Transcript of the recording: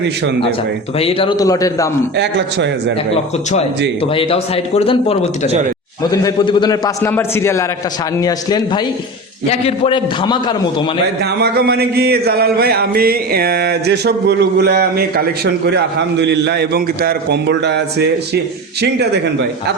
নিঃসন্দেহে ভাই। তো ভাই এটারও তো লটের দাম 1,06,000। 1,06,000। জি। তো ভাই এটাও সাইড করে দেন, পরবর্তীটা চলে। মতিন ভাই প্রতিবেদনের 5 নাম্বার সিরিয়াল আর একটা সার নিয়ে আসলেন ভাই, একের পর এক ধামাকার মতো, মানে ভাই ধামাকা মানে কি জালাল ভাই, আমি যেসব গরুগুলা আমি কালেকশন করি আলহামদুলিল্লাহ, এবং কি তার কম্বলটা আছে, শিংটা দেখেন ভাই।